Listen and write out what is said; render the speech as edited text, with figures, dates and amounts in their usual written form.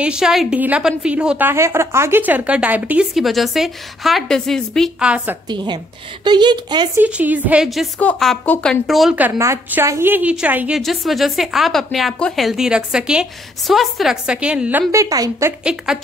हमेशा ही ढीलापन फील होता है और आगे चलकर डायबिटीज की वजह से हार्ट डिजीज भी आ सकती है। तो ये एक ऐसी चीज है जिसको आपको कंट्रोल करना चाहिए ही चाहिए, जिस वजह से आप अपने आप को हेल्दी रख सकें, स्वस्थ रख सकें, लंबे टाइम तक एक।